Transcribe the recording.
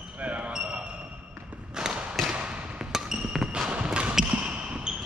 咩兩個？